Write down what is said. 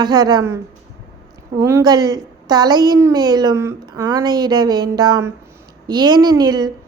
மகரம். உங்கள் தலையின் மேலும் ஆணையிட வேண்டாம். ஏனெனில்.